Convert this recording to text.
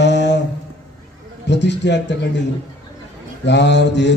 ಪ್ರತಿಷ್ಠೆಯಾಗಿ ತಗೊಂಡಿದ್ರು. ಯಾರ್ದು.